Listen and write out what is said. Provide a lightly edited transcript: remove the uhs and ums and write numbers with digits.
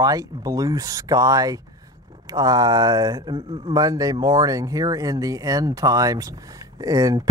Bright blue sky Monday morning here in the end times in